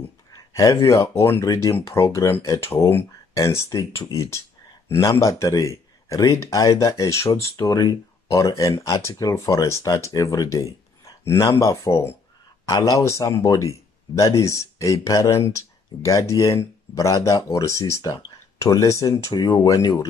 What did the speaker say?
Have your own reading program at home and stick to it. Number 3, read either a short story or an article for a start every day. Number 4, allow somebody, that is a parent, guardian, brother or sister, to listen to you when you